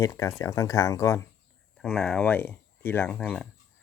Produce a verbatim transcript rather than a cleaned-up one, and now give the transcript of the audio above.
เฮ็ดก็สิเอาทางข้างก่อน ทางหน้าเอาไว้ทีหลังทางหน้า